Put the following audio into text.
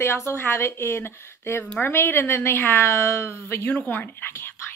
They also have it in, they have mermaid and then they have a unicorn, and I can't find